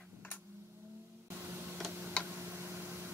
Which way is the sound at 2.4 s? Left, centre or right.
Right.